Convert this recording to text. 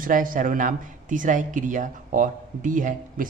दूसरा है सर्वनाम, तीसरा है क्रिया और डी है।